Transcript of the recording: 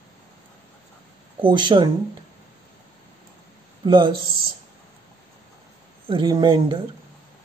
Quotient plus remainder.